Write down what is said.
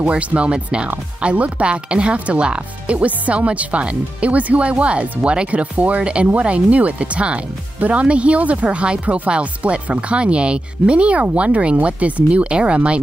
Worst moments now. I look back and have to laugh. It was so much fun. It was who I was, what I could afford, and what I knew at the time. But on the heels of her high-profile split from Kanye, many are wondering what this new era might